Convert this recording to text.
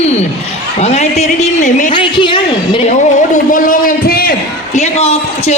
ว่าไงตีริดินเนี่ยไม่ให้เคียงไม่ได้โอ้โหดูบอลลงอย่างเทพเลี้ยงออกเช